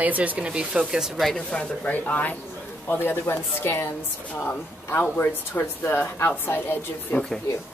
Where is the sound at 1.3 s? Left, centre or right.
Centre.